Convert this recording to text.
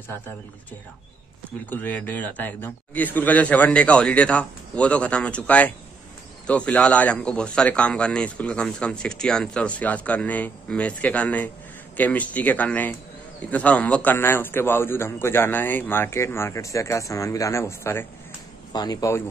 ऐसा आता है बिल्कुल चेहरा, बिल्कुल रेड रेड आता है एकदम। स्कूल का जो 7 डे का हॉलीडे था वो तो खत्म हो चुका है। तो फिलहाल आज हमको बहुत सारे काम करने हैं स्कूल के, कम से कम 60 आंसर याद करने, मैथ्स के करने, केमिस्ट्री के करने, इतना सारा होमवर्क करना है। उसके बावजूद हमको जाना है मार्केट, मार्केट से क्या सामान भी लाना है, बहुत सारे पानी पाउच।